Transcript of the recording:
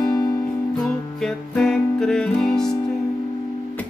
Y tú que te creíste.